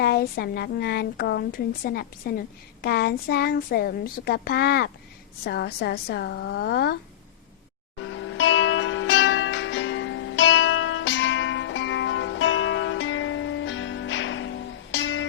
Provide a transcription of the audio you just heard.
สำนักงานกองทุนสนับสนุนการสร้างเสริมสุขภาพ สสส.